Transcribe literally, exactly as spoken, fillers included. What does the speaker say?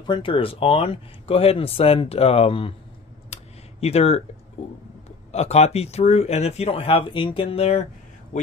Printer is on, go ahead and send um, either a copy through, and if you don't have ink in there, what